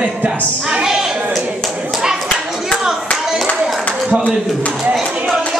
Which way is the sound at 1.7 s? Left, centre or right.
Centre.